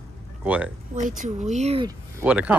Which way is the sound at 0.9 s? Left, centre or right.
Right.